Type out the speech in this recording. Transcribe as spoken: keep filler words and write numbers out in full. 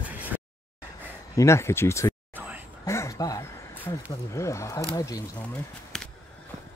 You knackered, you two. I think it was bad. I was bloody warm. I don't wear jeans normally.